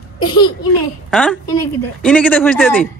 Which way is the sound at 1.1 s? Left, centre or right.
Centre.